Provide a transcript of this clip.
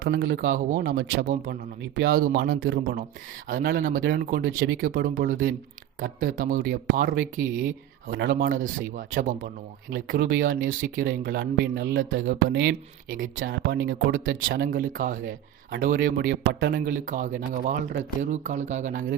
பட்டணங்களுக்காகவும் நம்ம ஜெபம் பண்ணணும். இப்பயாவது மனம் திரும்பணும். அதனால் நம்ம திடன் கொண்டு ஜெபிக்கப்படும் பொழுது கர்த்தர் தம்முடைய பார்வைக்கு அவர் நலமானதை செய்வார். ஜெபம் பண்ணுவோம். எங்களை கிருபையாக நேசிக்கிற எங்கள் அன்பின் நல்ல தகப்பனே, எங்கள் அப்பா நீங்கள் கொடுத்த ஜனங்களுக்காக, ஆண்டவரே உம்முடைய பட்டணங்களுக்காக, நாங்கள் வாழ்கிற தெருக்களுக்காக, நாங்கள்